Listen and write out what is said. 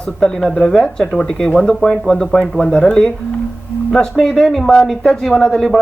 ಸುತ್ತಲಿನ ದ್ರವ್ಯ ಚಟುವಟಿಕೆ 1.1.1ರಲ್ಲಿ ಪ್ರಶ್ನೆ ಇದೆ. ನಿಮ್ಮ ನಿತ್ಯ ಜೀವನದಲ್ಲಿ.